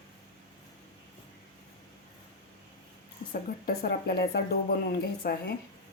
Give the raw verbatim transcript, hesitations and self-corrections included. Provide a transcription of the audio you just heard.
असं घट्टसर आपल्याला याचा डो बनवून घ्यायचा आहे.